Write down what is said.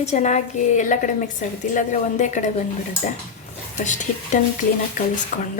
ಚೆನ್ನಾಗಿ ಎಲ್ಲ ಕಡೆ ಮಿಕ್ಸ್ ಆಗುತ್ತೆ, ಇಲ್ಲಾಂದರೆ ಒಂದೇ ಕಡೆ ಬಂದುಬಿಡುತ್ತೆ. ಫಸ್ಟ್ ಹಿಟ್ಟನ್ನು ಕ್ಲೀನಾಗಿ ಕಲಿಸ್ಕೊಂಡು.